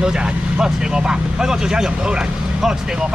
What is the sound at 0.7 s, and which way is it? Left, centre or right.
A man's voice, right.